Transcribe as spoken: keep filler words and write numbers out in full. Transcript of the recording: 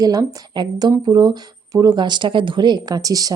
গেলাম একদম পুরো পুরো গাছটাকে ধরে কাঁচির।